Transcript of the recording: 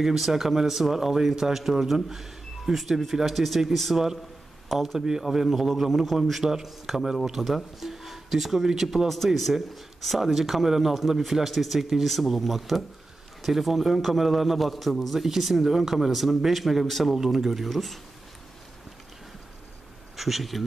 Megapiksel kamerası var. Avea H4'ün. Üstte bir flash destekleyicisi var. Alta bir Avea'nın hologramını koymuşlar. Kamera ortada. Discovery 2 Plus'ta ise sadece kameranın altında bir flash destekleyicisi bulunmakta. Telefonun ön kameralarına baktığımızda ikisinin de ön kamerasının 5 megapiksel olduğunu görüyoruz. Şu şekilde.